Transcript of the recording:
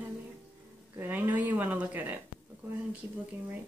Good. I know you want to look at it, but go ahead and keep looking right.